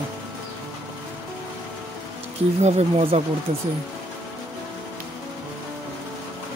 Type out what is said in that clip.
কিভাবে মজা করতেছে।